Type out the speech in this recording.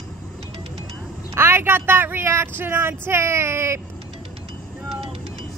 I got that reaction on tape. No.